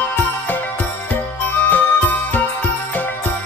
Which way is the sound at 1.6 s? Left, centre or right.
Left.